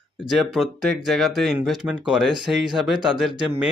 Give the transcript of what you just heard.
যে প্রত্যেক জায়গাতে ইনভেস্টমেন্ট করে, সেই হিসাবে তাদের যে মেন